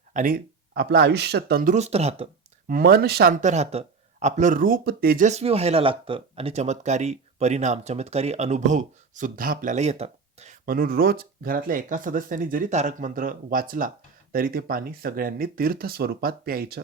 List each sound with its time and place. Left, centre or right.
0.1 s speech: right